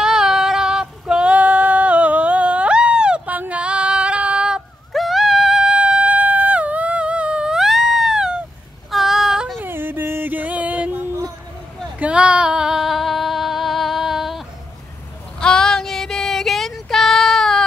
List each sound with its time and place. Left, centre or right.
0.0 s female singing: centre
4.9 s a sound: centre; by 7.5 s right
7.5 s a sound: centre
8.9 s child singing: centre
9.6 s yodeling: right
10.3 s music: right
12.0 s female singing: right; by 14.4 s centre
15.3 s child singing: centre